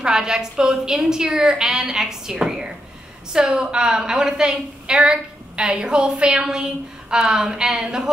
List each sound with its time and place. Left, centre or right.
0.0 s a woman's voice: centre